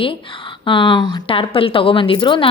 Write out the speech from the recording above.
ಟಾರ್ಪಲ್ ತೊಗೊಬಂದಿದ್ರು.